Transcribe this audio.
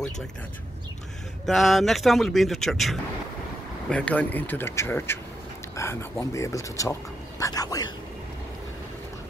It like that. The next time we'll be in the church. We're going into the church and I won't be able to talk, but I will.